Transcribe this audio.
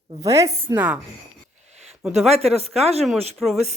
Весна. Ну, давайте розкажемо ж про весну.